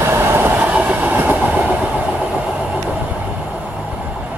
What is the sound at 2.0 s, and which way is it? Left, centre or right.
Vehicle, right.